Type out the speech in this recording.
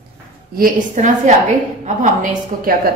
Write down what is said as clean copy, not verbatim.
ये इस तरह से आ गई। अब हमने इसको क्या करना।